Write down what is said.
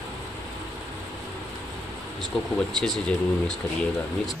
इसको खूब अच्छे से ज़रूर मिक्स करिएगा। मिक्स।